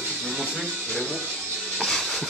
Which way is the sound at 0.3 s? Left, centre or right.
Centre.